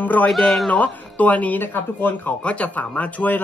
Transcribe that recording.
รอยแดงเนาะตัวนี้นะครับทุกคนเขาก็จะสามารถช่วย